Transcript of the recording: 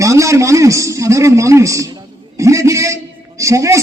বাংলার মানুষ, সাধারণ মানুষ ধীরে ধীরে সমস্ত।